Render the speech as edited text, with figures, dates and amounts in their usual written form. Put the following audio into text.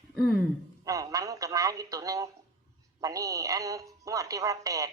อืม มันก็มาอยู่ตัวหนึ่งบัดนี้อันงวดที่ว่า